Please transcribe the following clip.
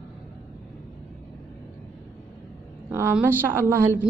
ما شاء الله البنات.